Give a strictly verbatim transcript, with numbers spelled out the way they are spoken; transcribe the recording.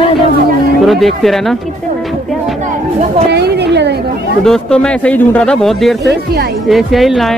पूरा देखते रहना। तो दोस्तों मैं ऐसे ही ढूंढ रहा था बहुत देर से, एशियाई।